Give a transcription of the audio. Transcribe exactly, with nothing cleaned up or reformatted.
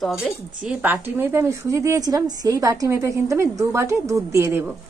তবে যে বাটি মেপে আমি সুজি দিয়েছিলাম সেই বাটি মেপে কিন্তু আমি দু বাটি দুধ দিয়ে দেবো।